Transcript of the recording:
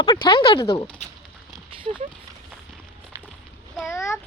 ঠ্যাং কেটে দেবো।